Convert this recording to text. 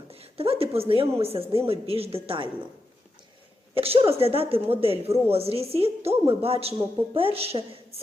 Давайте познайомимося з ними більш детально. Якщо розглядати модель в розрізі, то ми бачимо, по-перше,